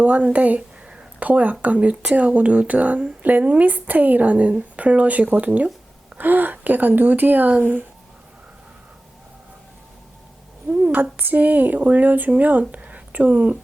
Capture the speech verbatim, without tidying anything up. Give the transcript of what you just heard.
한데 더 약간 mute하고 누드한 Let Me Stay라는 블러쉬거든요. 약간 nudy한 음, 같이 올려주면 좀.